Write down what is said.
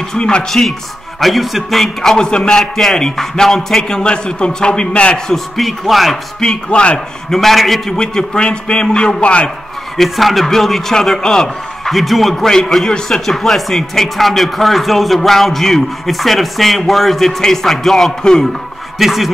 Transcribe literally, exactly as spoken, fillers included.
Between my cheeks. I used to think I was the Mac Daddy. Now I'm taking lessons from Toby Mac. So speak life, speak life. No matter if you're with your friends, family, or wife. It's time to build each other up. You're doing great or you're such a blessing. Take time to encourage those around you instead of saying words that taste like dog poo. This is